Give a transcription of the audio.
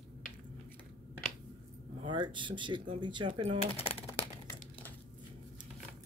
March, some shit gonna be jumping off.